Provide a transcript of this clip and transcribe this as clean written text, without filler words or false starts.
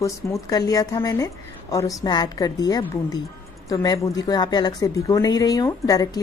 को स्मूथ कर लिया था मैंने और उसमें ऐड कर दी है बूंदी। तो मैं बूंदी को यहाँ पे अलग से भिगो नहीं रही हूँ, डायरेक्टली।